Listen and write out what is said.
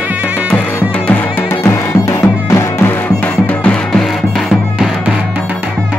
(no speech)